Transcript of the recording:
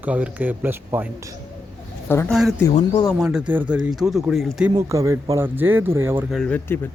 திமுகவிற்கு plus point. 2009ஆம் ஆண்டு தேர்தலில் தூத்துக்குடியில் திமுக வேட்பாளர் ஜெயதுரை அவர்கள் வெற்றி பெற்றார்.